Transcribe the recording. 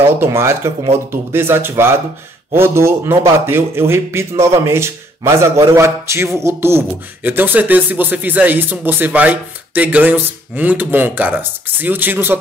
Automática com o modo turbo desativado, rodou, não bateu, eu repito novamente, mas agora eu ativo o turbo. Eu tenho certeza que se você fizer isso, você vai ter ganhos muito bom, cara. Se o tiro só